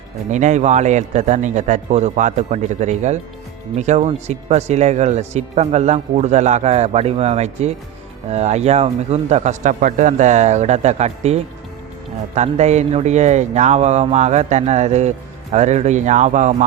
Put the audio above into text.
நினைவாலயத்தை தான் நீங்கள் தற்போது பார்த்து கொண்டிருக்கிறீர்கள். மிகவும் சிற்ப சிலைகள், சிற்பங்கள் தான் கூடுதலாக வடிவமைச்சு ஐயா மிகுந்த கஷ்டப்பட்டு அந்த இடத்தை கட்டி தந்தையினுடைய ஞாபகமாக தனது அவருடைய ஞாபகமாக.